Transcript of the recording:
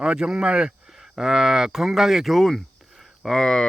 정말 건강에 좋은.